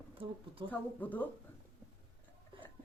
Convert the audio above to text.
Tavuk butu. Tavuk budu.